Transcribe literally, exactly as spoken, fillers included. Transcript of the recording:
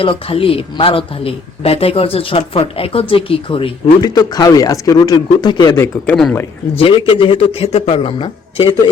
গেল খালি, মারো থালি, ব্যথায় করছে ছটফট, এখন যে কি করি। রুটি তো খাওয়াই, আজকে রুটির গোতা খেয়ে দেখো কেমন লাগে। জেরিকে যেহেতু খেতে পারলাম না, সেহেতু।